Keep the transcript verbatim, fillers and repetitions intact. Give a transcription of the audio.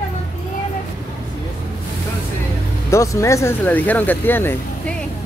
Dos meses le dijeron que tiene. Sí.